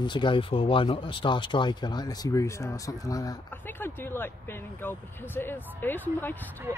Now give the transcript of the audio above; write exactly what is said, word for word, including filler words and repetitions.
To go for? Why not a star striker like Alessia Russo Yeah. or something like that? I think I do like being in goal because it is it is nice to watch.